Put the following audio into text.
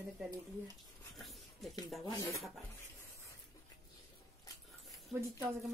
मैंने कर लिया, लेकिन दवा नहीं खा पाया। वो जितना हो सके।